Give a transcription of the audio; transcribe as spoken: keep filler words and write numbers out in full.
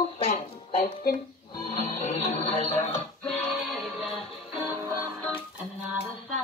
Friends by Sim. Another.